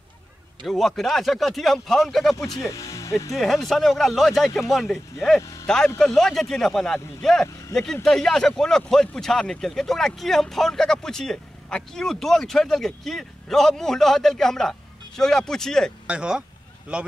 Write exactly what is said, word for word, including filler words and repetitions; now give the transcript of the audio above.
रे ओकरा से कथी हम फोन कऽ के पुछिए? ए तेहन सने ओकरा लऽ जाइके मन रहितियै तऽ आबि कऽ लऽ जैतियै ने अपन आदमी के, लेकिन तहिया से कोनो खोज पुछार नहि केलकै, तऽ ओकरा की हम फोन कऽ के पुछिए? आ की ओ दोग छोड़ि देलकै, की रह मुँह रह देलकै हमरा, से ओकरा पुछिए। हो। लव।